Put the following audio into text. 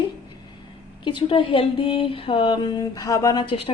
কিছুটা হেলদি ভাব আনার চেষ্টা।